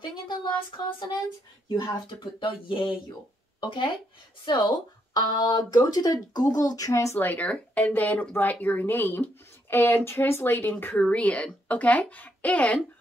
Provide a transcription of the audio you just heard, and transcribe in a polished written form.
In the last consonant, you have to put the 예요. Okay? So, go to the Google Translator and then write your name and translate in Korean, okay? And